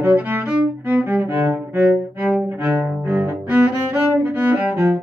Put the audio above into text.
(no speech)